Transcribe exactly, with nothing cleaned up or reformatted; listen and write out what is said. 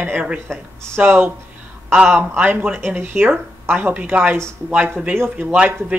And everything. So um, I'm gonna end it here. I hope you guys like the video. If you like the video,